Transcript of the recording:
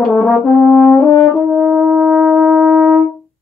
(no speech)